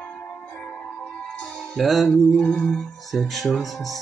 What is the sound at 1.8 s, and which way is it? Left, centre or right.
Speech, centre.